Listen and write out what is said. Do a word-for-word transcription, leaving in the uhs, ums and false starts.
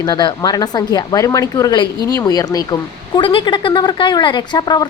മരണസംഖ്യ വരും മണിക്കൂറുകളിൽ ഇനിയും ഉയർന്നേക്കും. കുടുങ്ങിക്കിടക്കുന്നവർക്കായുള്ള രക്ഷാപ്രവർത്തനം.